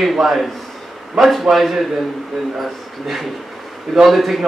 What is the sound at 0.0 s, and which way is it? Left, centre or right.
A man's voice, centre.